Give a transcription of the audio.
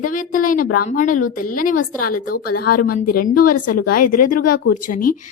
వేదవేత్తలైన బ్రాహ్మణులు తెల్లని వస్త్రాలతో 16 మంది రెండు వరుసలుగా ఎదురెదురుగా కూర్చొని.